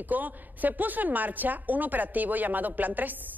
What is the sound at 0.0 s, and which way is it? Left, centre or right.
A woman's voice, right.